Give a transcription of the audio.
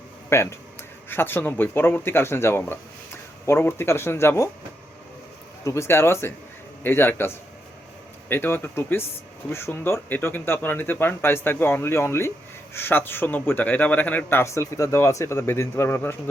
Pant, 790। পরবর্তী collection যাবো আমরা, পরবর্তী কালেকশন যাবো। টু পিসকে আরও আছে, এই যে আরেকটা আছে, এটাও একটা টু পিস, খুবই সুন্দর। এটাও কিন্তু আপনারা নিতে পারেন। প্রাইস থাকবে অনলি অনলি 790 টাকা। এটা আবার এখানে একটা টার্সেল ফিতা দেওয়া আছে, এটাতে বেঁধে নিতে পারবেন আপনারা সুন্দর।